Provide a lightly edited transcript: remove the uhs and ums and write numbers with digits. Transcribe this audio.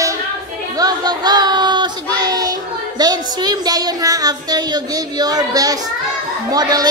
Go, go, go! Sige. Then swim dayon ha after you give your best modeling.